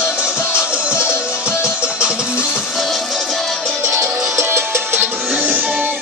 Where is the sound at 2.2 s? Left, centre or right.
Left.